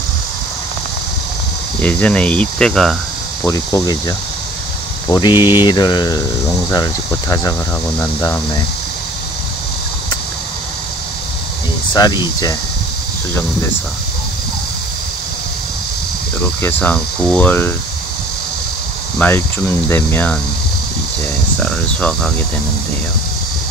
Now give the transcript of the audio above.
예전에 이때가 보리고개죠. 보리를 농사를 짓고 타작을 하고 난 다음에 이 쌀이 이제 수정돼서 이렇게 해서 한 9월 말쯤 되면 이제 쌀을 수확하게 되는데요.